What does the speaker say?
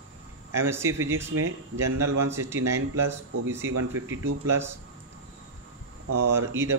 MSc physics में general 169 plus, OBC 152 plus और